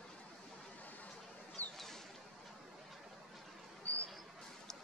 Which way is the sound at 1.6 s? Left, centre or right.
Left.